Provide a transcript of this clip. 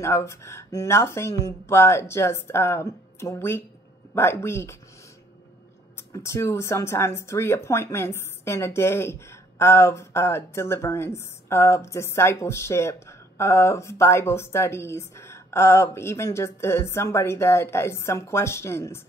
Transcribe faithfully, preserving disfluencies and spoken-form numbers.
Of nothing but just um, week by week, two, sometimes three appointments in a day of uh, deliverance, of discipleship, of Bible studies, of even just uh, somebody that has some questions.